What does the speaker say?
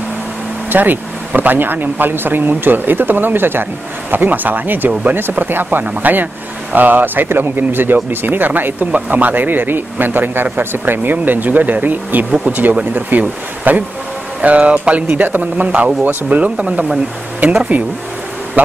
Cari pertanyaan yang paling sering muncul, itu teman-teman bisa cari. Tapi masalahnya jawabannya seperti apa? Nah, makanya saya tidak mungkin bisa jawab di sini karena itu materi dari mentoring karir versi premium dan juga dari e-book kunci jawaban interview. Tapi paling tidak teman-teman tahu bahwa sebelum teman-teman interview,